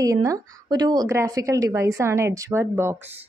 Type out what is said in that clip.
ചെയ്യുന്ന ഒരു graphical ഡിവൈസാണ് എഡ്ജ്വർത്ത് box.